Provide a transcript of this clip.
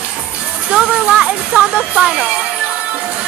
Silver Latin Samba Final.